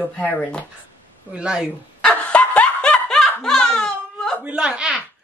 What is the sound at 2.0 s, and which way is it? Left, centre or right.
Snicker, centre.